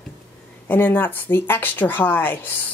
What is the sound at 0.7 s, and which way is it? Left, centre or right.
Speech, left.